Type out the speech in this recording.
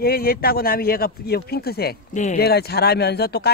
얘 따고 나면 얘가 얘 핑크색. 네. 얘가 자라면서 또.